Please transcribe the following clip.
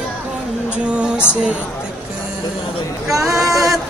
கொஞ்சம் சேர்த்துக்க.